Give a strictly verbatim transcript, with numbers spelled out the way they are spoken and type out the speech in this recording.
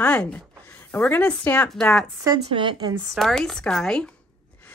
And we're gonna stamp that sentiment in Starry Sky.